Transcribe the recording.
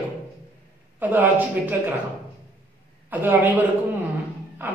அது ஆட்சி பெற்ற கிரகம். அது அனைவருக்கும்.